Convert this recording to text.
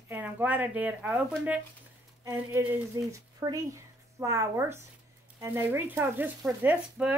And I'm glad I did. I opened it, and it is these pretty flowers. And they retail just for this book.